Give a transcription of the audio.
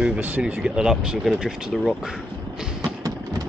Move as soon as you get that up, so we're going to drift to the rock.